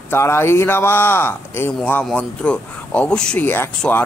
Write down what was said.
তারাই নামা এই মহামন্ত্র অবশ্যই 108।